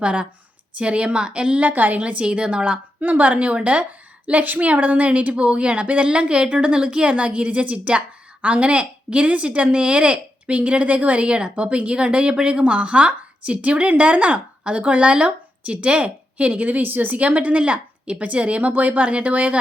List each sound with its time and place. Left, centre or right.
0.0 s a woman's voice: right
1.6 s a woman's voice: right
3.0 s a woman's voice: right
17.2 s a woman's voice: right